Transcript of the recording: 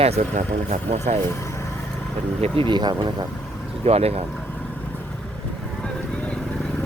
สดครับนะครับมอไซค์ เป็นเห็ดที่ดีครับนะครับ สุดยอดเลยครับ